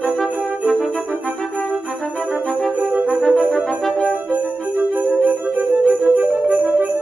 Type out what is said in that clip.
(no speech)